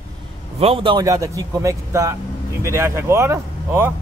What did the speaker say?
Vamos dar uma olhada aqui como é que tá a embreagem agora, ó.